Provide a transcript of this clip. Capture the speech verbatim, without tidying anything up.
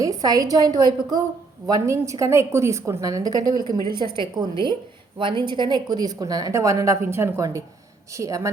Side joint వైపుకు one inch కన్నా ఎక్కువ తీసుకుంటున్నాను, ఎందుకంటే వీళ్ళకి మిడిల్ చెస్ట్ ఎక్కువ ఉంది. వన్ ఇంచ్ కన్నా ఎక్కువ తీసుకుంటున్నాను, అంటే one and half inch అనుకోండి. మన.